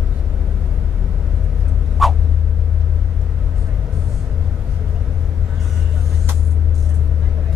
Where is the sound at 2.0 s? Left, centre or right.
Centre.